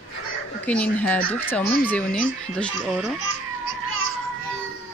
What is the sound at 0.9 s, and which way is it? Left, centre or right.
Speech, centre.